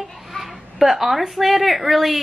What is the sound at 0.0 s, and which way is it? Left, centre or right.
Speech, centre.